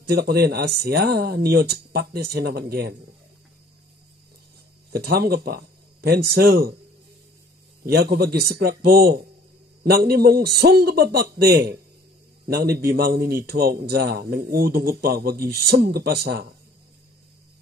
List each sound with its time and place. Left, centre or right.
0.1 s a man's voice: right
4.9 s speech: right
7.8 s a man's voice: right